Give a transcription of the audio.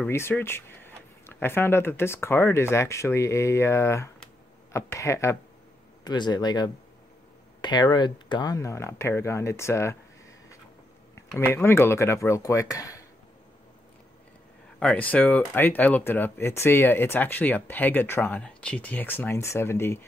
Research, I found out that this card is actually a what is it, like a Paragon? No, not Paragon. It's a, I mean, let me go look it up real quick. All right, so I looked it up. It's actually a Pegatron GTX 970.